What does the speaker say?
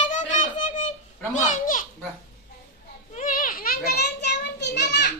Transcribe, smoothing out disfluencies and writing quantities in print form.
ಬ್ರಹ್ಮ ಬಾ. ನಾನು ಗುಲಾಬ್ ಜಾಮೂನ್ ತಿನ್ನಲ್ಲ.